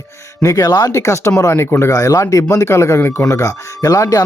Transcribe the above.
నీకు ఎలాంటి కష్టము రానికుండగా, ఎలాంటి ఇబ్బంది కలగనికుండగా, ఎలాంటి.